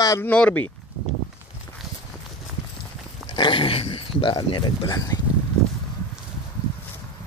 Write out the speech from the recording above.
Norbi. Bár nyerek bele.